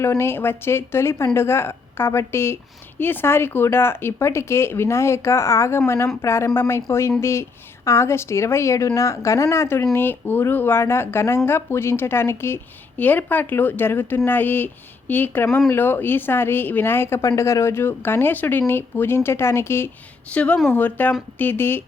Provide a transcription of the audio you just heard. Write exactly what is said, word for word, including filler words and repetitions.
లోనే వచ్చే తొలి పండుగ కాబట్టి ఈసారి కూడా ఇప్పటికే వినాయక ఆగమనం ప్రారంభమైపోయింది. ఆగస్టు ఇరవై ఏడున గణనాథుడిని ఊరు వాడ ఘనంగా పూజించటానికి ఏర్పాట్లు జరుగుతున్నాయి. ఈ క్రమంలో ఈసారి వినాయక పండుగ రోజు గణేశుడిని పూజించటానికి శుభముహూర్తం, తిథి.